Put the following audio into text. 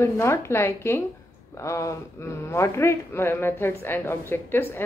Not liking moderate methods and objectives.